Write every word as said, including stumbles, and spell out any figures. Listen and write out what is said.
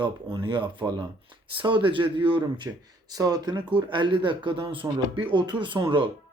Yap, onu yap falan. Sadece diyorum ki saatini kur, elli dakikadan sonra bir otur, sonra.